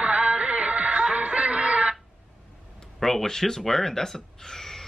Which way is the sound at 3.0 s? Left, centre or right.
Centre.